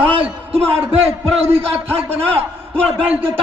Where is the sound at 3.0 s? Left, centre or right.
Right.